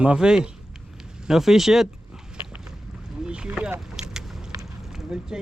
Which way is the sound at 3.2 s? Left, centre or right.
Right.